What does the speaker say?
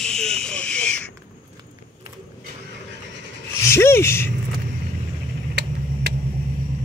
Sheesh.